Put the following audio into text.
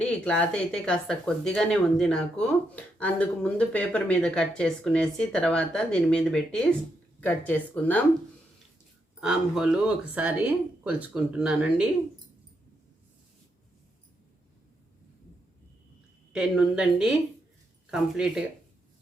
ఈ క్లాత్ అయితే కాస్త కొద్దిగానే ఉంది నాకు, అందుకు ముందు పేపర్ మీద కట్ చేసుకునేసి తర్వాత దీని మీద పెట్టి కట్ చేసుకుందాం. ఆమ్ హోలు ఒకసారి కొలుచుకుంటున్నానండి. 10 ఉందండి కంప్లీట్గా.